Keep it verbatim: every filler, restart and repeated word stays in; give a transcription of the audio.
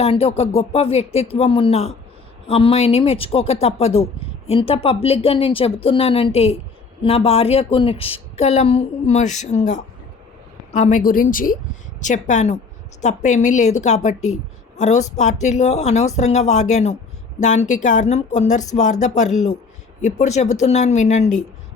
లాంటి ఒక గొప్ప వ్యక్తిత్వం ఉన్న అమ్మాయిని మెచ్చుకోక తప్పదు. ఇంత పబ్లిక్గా నేను చెబుతున్నానంటే నా భార్యకు నిష్కల్మషంగా ఆమె గురించి చెప్పాను. తప్పేమీ లేదు కాబట్టి. ఆ రోజు పార్టీలో అనవసరంగా వాగాను. దానికి కారణం కొందరు స్వార్థపరులు. ఇప్పుడు చెబుతున్నాను వినండి.